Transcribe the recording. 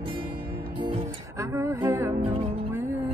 I have no.